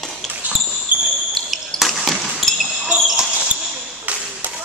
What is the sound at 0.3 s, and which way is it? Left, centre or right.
Basketball bounce, right.